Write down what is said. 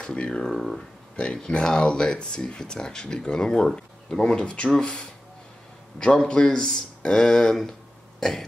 Clear paint. Now let's see if it's actually gonna work. The moment of truth. Drum please, and hey,